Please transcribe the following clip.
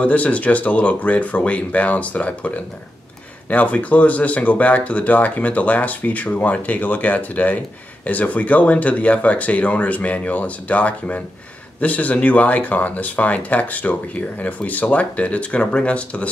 This is just a little grid for weight and balance that I put in there. Now if we close this and go back to the document, the last feature we want to take a look at today is if we go into the FX8 Owner's Manual as a document, this is a new icon, this fine text over here, and if we select it, it's going to bring us to the